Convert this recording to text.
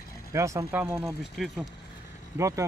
Ja sam tamo ono Bistricu doter.